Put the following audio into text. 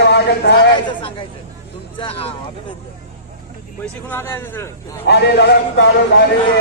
वागत आहे. सांगायचं तुमचं अभिनंदन. आणि लढत चालू झालेली.